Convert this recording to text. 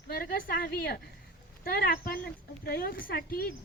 वर्ग सहावी. तर आपण प्रयोगसाठी.